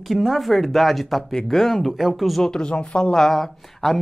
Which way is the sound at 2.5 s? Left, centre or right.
Centre.